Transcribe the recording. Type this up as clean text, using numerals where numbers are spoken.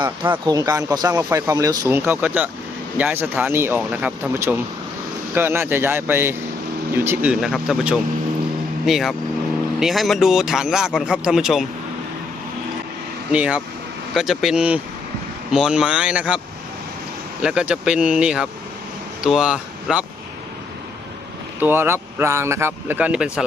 ถ้าโครงการก่อสร้างรถไฟความเร็วสูงเขาก็จะย้ายสถานีออกนะครับท่านผู้ชม ก็น่าจะย้ายไป อยู่ที่อื่นนะครับท่านผู้ชม นี่ครับ นี่ให้มาดูฐานรากก่อนครับท่านผู้ชม นี่ครับก็จะเป็น หมอนไม้นะครับ แล้วก็จะเป็นนี่ครับ ตัวรับ รางนะครับ แล้วก็นี่เป็นส